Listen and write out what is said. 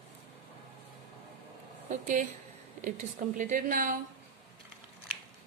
Okay, it is completed now.